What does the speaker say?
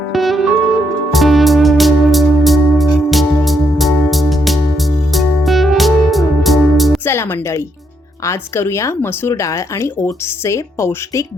चला मंडळी, आज करूया मसूर डाळ आणि ओट्सचे पौष्टिक.